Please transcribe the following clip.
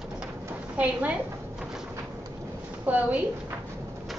Caitlin, Chloe.